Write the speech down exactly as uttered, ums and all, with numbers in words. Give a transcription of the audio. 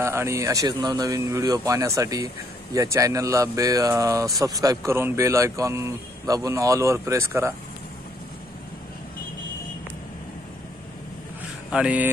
आणि असेच नवनवीन व्हिडिओ पाहण्यासाठी या चॅनलला बे सबस्क्राईब करून बेल आयकॉन दाबून ऑलवर प्रेस करा. आणि.